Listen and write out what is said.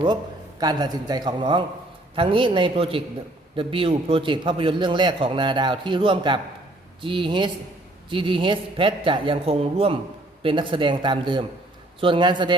รพการตัดสินใจของน้อง ทั้งนี้ในโปรเจกต์ W โปรเจกต์ภาพยนตร์เรื่องแรกของนาดาวที่ร่วมกับ GDH แพทจะยังคงร่วมเป็นนักแสดงตามเดิม ส่วนงานแสดง